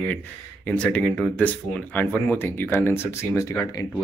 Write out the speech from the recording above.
inserting into this phone. And one more thing, you can insert same SD card into